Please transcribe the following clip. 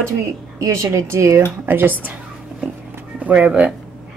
What we usually do, I just grab a